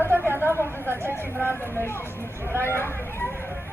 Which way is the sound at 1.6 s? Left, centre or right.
Left.